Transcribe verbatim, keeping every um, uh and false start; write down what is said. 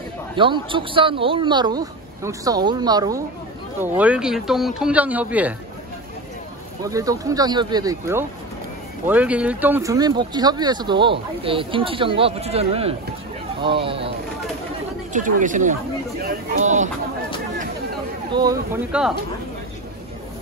영축산 어울마루, 영축산 어울마루, 또 월계 일동 통장협의회, 월계 일동 통장협의회도 있고요. 월계 일동 주민복지협의회에서도 예, 김치전과 부추전을 어, 붙여주고 계시네요. 어, 또 보니까.